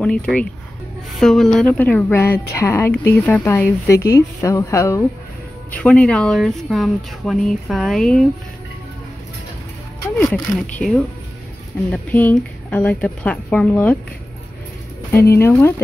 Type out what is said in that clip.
23. So a little bit of red tag. These are by Ziggy Soho. $20 from 25. Oh, these are kind of cute. And the pink, I like the platform look. And you know what?